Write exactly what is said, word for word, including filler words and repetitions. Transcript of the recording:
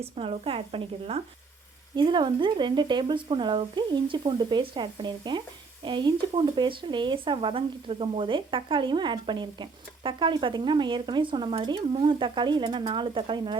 Spoon அளவுக்கு add பண்ணிக்கிடலாம். இதில் வந்து ரெண்டு டேபிள் ஸ்பூன் அளவுக்கு இஞ்சி பூண்டு பேஸ்ட் ஆட் பண்ணியிருக்கேன். இஞ்சி பூண்டு பேஸ்ட்டு லேசாக வதங்கிட்டு இருக்கும் போதே தக்காளியும் ஆட் பண்ணியிருக்கேன். தக்காளி பார்த்திங்கன்னா நம்ம ஏற்கனவே சொன்ன மாதிரி மூணு தக்காளி இல்லைன்னா நாலு தக்காளி நல்லா.